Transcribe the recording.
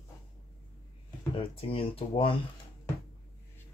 Everything into one.